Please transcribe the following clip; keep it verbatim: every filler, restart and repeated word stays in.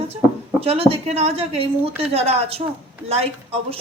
আছে, চলো দেখে নেওয়া যাক। এই মুহূর্তে যারা আছো, লাইক অবশ্যই।